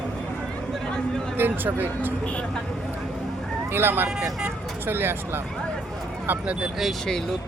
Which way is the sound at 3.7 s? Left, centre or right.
Right.